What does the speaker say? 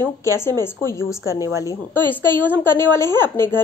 कैसे मैं इसको यूज करने वाली हूँ। तो इसका यूज हम करने वाले हैं अपने घर।